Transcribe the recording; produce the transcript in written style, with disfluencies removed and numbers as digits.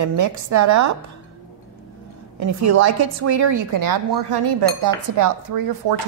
And mix that up. And if you like it sweeter, you can add more honey, but that's about 3 or 4